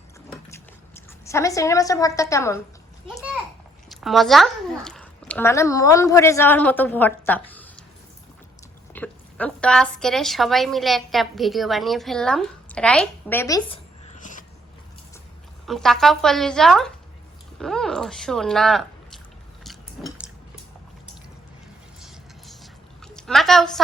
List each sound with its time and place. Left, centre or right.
0.5 s speech: centre
3.8 s a child's voice: centre
8.9 s a woman's voice: centre
14.2 s a sound: left
15.6 s a woman's voice: centre
19.6 s biting: centre
22.0 s a sound: centre